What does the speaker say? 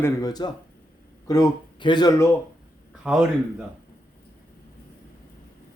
되는 거죠. 그리고 계절로 가을입니다.